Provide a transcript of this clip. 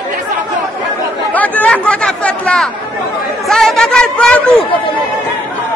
Pa gen akò k ap fèt la. Sa e bagay pa nou.